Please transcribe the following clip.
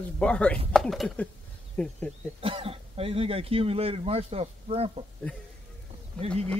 Just borrow it. How do you think I accumulated my stuff, Grandpa? He